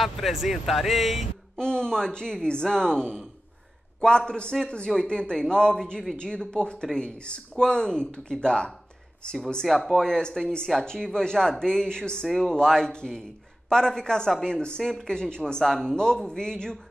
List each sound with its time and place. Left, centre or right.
0.0 s speech: centre
1.6 s speech: centre
4.3 s speech: left
9.7 s speech: centre
9.9 s speech: centre
12.3 s speech: centre
14.8 s speech: centre
15.0 s speech: centre